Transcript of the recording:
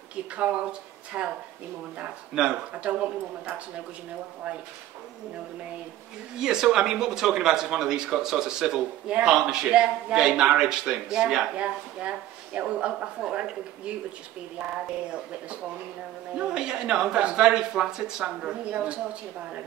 You can't tell my mum and dad. No. I don't want my mum and dad to know because you know what, like, you know what I mean? Yeah, so, I mean, what we're talking about is one of these sort of civil partnership, gay marriage things. Yeah. Well, I thought you would just be the ideal witness for me, you know what I mean? No, yeah, no, I'm very flattered, Sandra. You know, I talk to you about it.